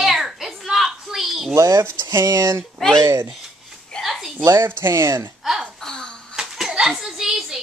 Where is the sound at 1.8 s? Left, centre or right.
Right.